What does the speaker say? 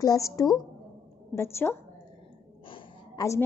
Class 2 बच्चों, आज मैं।